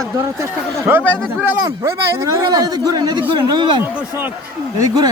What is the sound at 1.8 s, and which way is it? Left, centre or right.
Speech, right.